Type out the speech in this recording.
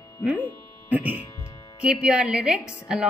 Keep your lyrics along.